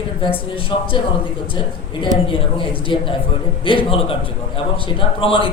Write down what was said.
ভ্যাকসিনের সবচেয়ে ভালো দিক হচ্ছে এটা এমডিআর এবং এক্সডিআর টাইফয়েডে বেশ ভালো কার্যকর এবং সেটা প্রমাণিত।